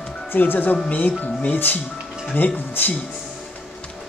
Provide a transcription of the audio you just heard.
这个叫做没骨没气，没骨气。